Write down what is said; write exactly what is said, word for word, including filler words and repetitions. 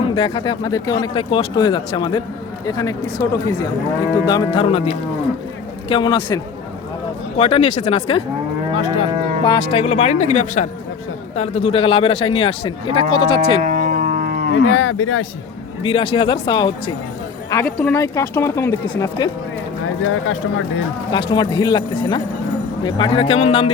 দেখাতে আপনাদেরকে অনেকটাই কষ্ট হয়ে যাচ্ছে আমাদের। এখানে একটি ছোট ফ্রিজিয়ান, একটু দামের ধারণা দিই। কেমন আছেন? কয়টা নিয়ে এসেছেন আজকে? পাঁচটা। পাঁচটা। এগুলো বাড়ির নাকি ব্যবসার? তাহলে তো দু টাকা লাভের আশায় নিয়ে আসছেন। এটা কত চাচ্ছেন? এটা বিরাশি। বিরাশি হাজার চাওয়া হচ্ছে। আগের তুলনায় কাস্টমার কেমন দেখতেছেন আজকে? কাস্টমার ঢিল। কাস্টমার ঢিল লাগতেছে না? এ পার্টিরা কেমন দাম?